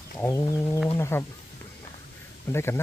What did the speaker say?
โอ้ นะครับ มันได้กั๋น